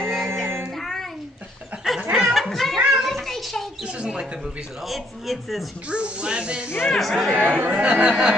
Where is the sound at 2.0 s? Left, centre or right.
Centre.